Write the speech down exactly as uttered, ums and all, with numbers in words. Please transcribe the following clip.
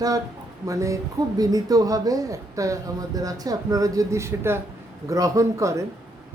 মানে খুব বিনীতভাবে একটা আমাদের আছে, আপনারা যদি সেটা গ্রহণ করেন।